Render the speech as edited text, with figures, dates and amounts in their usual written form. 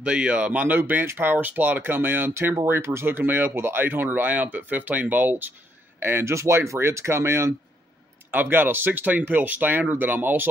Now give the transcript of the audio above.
My new bench power supply to come in. Timbereaper's hooking me up with an 800 amp at 15 volts, and just waiting for it to come in. I've got a 16 pill standard that I'm also